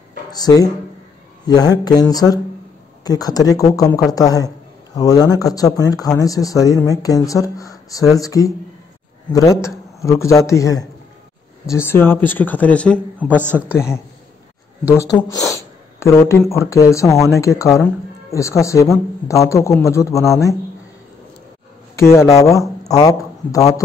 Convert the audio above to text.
से यह कैंसर के खतरे को कम करता है। रोज़ाना कच्चा पनीर खाने से शरीर में कैंसर सेल्स की ग्रोथ रुक जाती है, जिससे आप इसके खतरे से बच सकते हैं। दोस्तों, प्रोटीन और कैल्शियम होने के कारण इसका सेवन दांतों को मजबूत बनाने के अलावा आप दांतों।